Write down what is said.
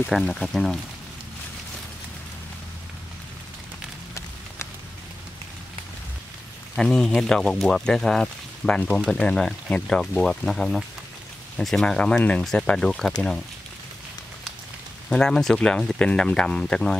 กันนะครับพี่น้อง อันนี้เห็ดดอกบักบวบเด้อครับ บ้านผมเพิ่นเอิ้นว่าเห็ดดอกบวบนะครับเนาะ เพิ่นสิมักเอามานึ่งใส่ปลาดุกครับพี่น้อง เวลามันสุกแล้วมันสิเป็นดำๆ จักหน่อย